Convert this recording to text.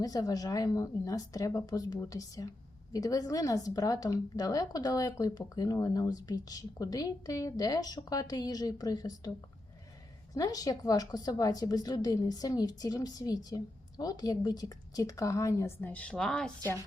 Ми заважаємо і нас треба позбутися. Відвезли нас з братом далеко-далеко і покинули на узбіччі. Куди йти, де шукати їжу і прихисток? Знаєш, як важко собаці без людини самій в цілім світі? От якби тітка Ганя знайшлася.